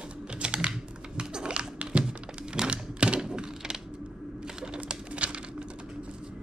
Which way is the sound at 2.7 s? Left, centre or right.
Right.